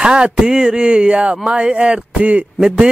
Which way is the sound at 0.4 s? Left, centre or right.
Centre.